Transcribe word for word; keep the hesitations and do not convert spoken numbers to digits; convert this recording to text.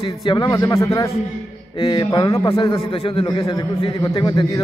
Si, si hablamos de más atrás, eh, para no pasar esta situación de lo que es el recurso hídrico, tengo entendido.